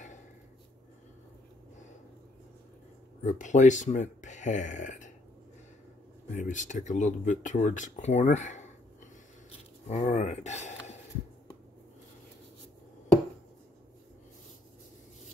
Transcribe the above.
Replacement pad. Maybe stick a little bit towards the corner. All right.